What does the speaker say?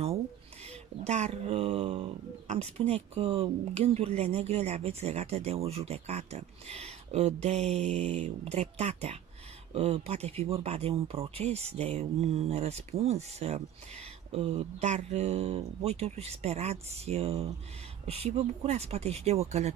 Nou, dar am spune că gândurile negre le aveți legate de o judecată, de dreptatea. Poate fi vorba de un proces, de un răspuns, dar voi totuși sperați și vă bucurați poate și de o călătorie.